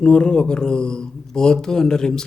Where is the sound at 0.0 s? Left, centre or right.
Centre.